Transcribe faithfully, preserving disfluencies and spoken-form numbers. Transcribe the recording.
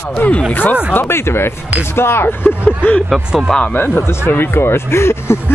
Hmm, ik geloof dat dat beter werkt. Het is klaar. Dat stond aan, hè? Dat is gerecord.